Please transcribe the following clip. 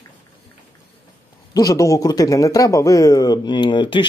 Дуже довго крутити не треба, ви трішки.